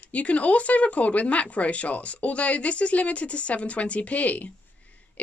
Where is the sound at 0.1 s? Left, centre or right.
Left.